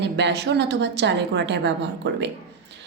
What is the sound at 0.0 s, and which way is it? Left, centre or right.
A woman's voice, right.